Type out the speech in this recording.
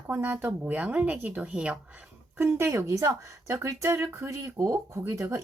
하거나 또 모양을 내기도 해요. 근데 여기서 자, 글자를 그리고 거기다가